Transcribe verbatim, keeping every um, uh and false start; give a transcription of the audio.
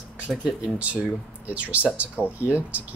Click it into its receptacle here to keep